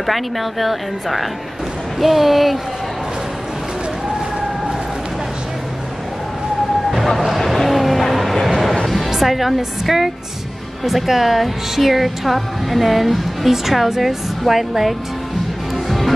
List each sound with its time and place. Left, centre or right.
0.0 s speech: centre
7.2 s a sound: centre
8.8 s music: centre
9.8 s a woman's voice: centre